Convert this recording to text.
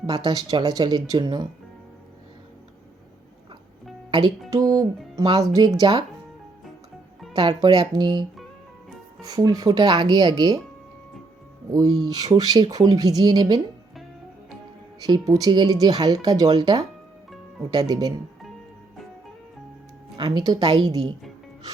বাতাস চলাচলের জন্য। আর একটু মাস দুয়েক যাক, তারপরে আপনি ফুল ফোটার আগে আগে ওই সর্ষের খোল ভিজিয়ে নেবেন। সেই পচে গেলে যে হালকা জলটা, ওটা দেবেন। আমি তো তাই দিই।